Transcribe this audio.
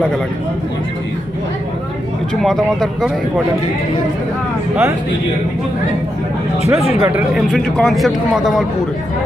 الگ الگ۔ یہِ چھُ ماتامال طرفہٕ کرُن اِکوَٹَے۔ ہاں؟ چھُنہ سُہ چھُ بیٹر۔ أمۍ سُنٛد چھُ کانسیپٹ ماتامال پوٗرٕ۔